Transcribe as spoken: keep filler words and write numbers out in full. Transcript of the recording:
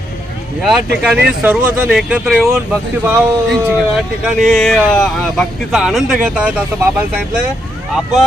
या ठिकाणी सर्वजण एकत्र येऊन भक्तिभाव या ठिकाणी अ, भक्तीचा आनंद घेत आहेत असं बाबांनी सांगितलंय. आपण.